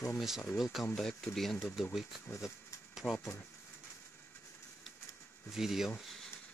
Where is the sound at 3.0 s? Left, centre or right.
Centre.